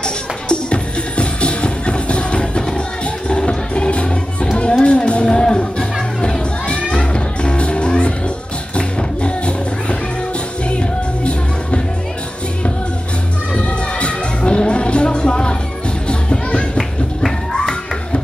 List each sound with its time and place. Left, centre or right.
0.0 s music: left
13.6 s music: left
17.5 s a sound: centre